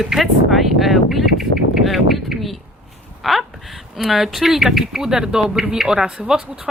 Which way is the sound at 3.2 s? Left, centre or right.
Centre.